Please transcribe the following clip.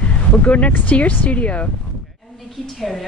We'll go next to your studio. I'm Nikki Terrio.